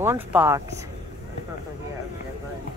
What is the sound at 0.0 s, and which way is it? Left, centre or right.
Speech, centre.